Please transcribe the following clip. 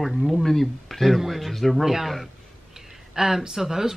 Like little mini potato wedges. They're really good. So those